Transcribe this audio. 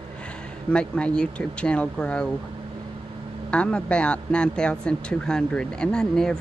Make my YouTube channel grow. I'm about 9,200, and I never